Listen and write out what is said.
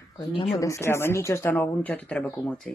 Nici Păi geamul deschis. Treabă, nici ăsta nu a avut niciodată treabă cu mâței.